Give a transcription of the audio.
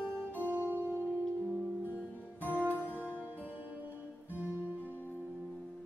(no speech)